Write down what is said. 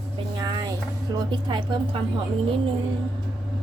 เป็นไงโรยพริกไทยเพิ่มความหอมอีกนิดนึง